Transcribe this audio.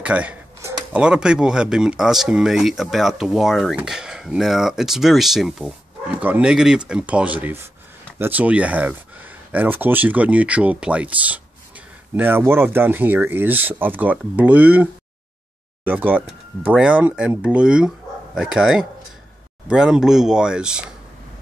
Okay, a lot of people have been asking me about the wiring. Now, it's very simple. You've got negative and positive. That's all you have. And of course, you've got neutral plates. Now, what I've done here is I've got blue, I've got brown and blue, okay? Brown and blue wires.